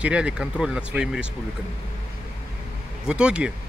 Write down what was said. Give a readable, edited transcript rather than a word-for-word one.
Теряли контроль над своими республиками. В итоге